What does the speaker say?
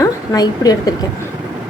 நான் இப்படி எடுத்திருக்கேன்.